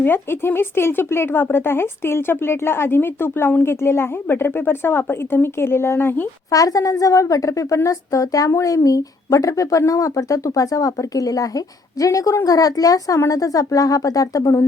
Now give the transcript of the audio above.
इथे मी स्टीलची प्लेट वापरत आहे. स्टीलच्या प्लेटला आधी मी तूप लावून घेतलेलं आहे. बटर पेपरचा वापर इथं मी केलेला नाही. फार जणांजवळ बटर पेपर नसतं, त्यामुळे मी बटर पेपर न वापरता तुपाचा वापर केलेला आहे, जेणेकरून घरातल्या सामानातच आपला हा पदार्थ बनवून.